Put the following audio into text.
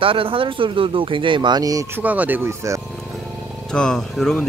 다른 하늘소들도 굉장히 많이 추가가 되고 있어요. 자, 여러분들.